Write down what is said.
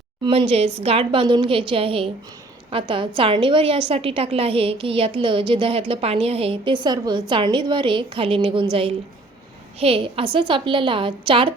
म्हणजेच गाठ बांधून घ्यायची आहे. आता चाळणीवर यासाठी टाकलं आहे की यातलं जे दह्यातलं पाणी आहे ते सर्व चाळणीद्वारे खाली निघून जाईल. हे असंच आपल्याला 4